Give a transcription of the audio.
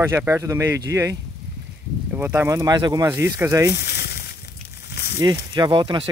Já é perto do meio-dia aí. Eu vou estar armando mais algumas iscas aí. E já volto na sequência.